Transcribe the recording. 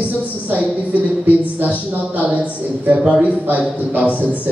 Society Philippines National Talents in February 5, 2007.